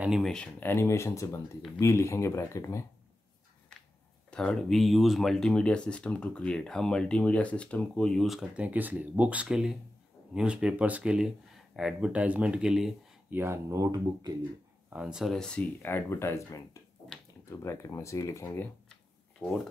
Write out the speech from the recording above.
Animation, animation से बनती है, तो बी लिखेंगे ब्रैकेट में। Third, we use multimedia system to create. हम मल्टीमीडिया सिस्टम को यूज़ करते हैं किस लिए? बुक्स के लिए, न्यूज़पेपर्स के लिए, एडवर्टाइजमेंट के लिए या नोटबुक के लिए। आंसर है सी, एडवर्टाइजमेंट, तो ब्रैकेट में सी लिखेंगे। फोर्थ,